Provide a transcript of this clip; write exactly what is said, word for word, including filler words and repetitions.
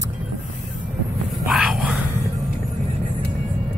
Wow.